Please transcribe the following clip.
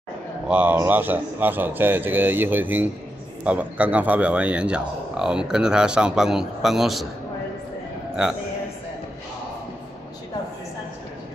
哇，拉手在这个议会厅刚刚发表完演讲啊，我们跟着他上办公室啊。去到第三层。